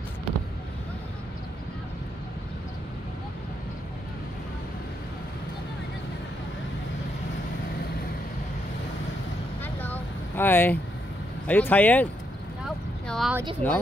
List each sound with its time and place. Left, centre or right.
9.8 s vehicle: centre
11.4 s speech: centre
12.6 s vehicle: centre
13.6 s speech: centre